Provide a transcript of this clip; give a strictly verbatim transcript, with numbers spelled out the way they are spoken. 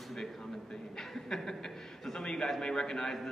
To be a common theme. So some of you guys may recognize this.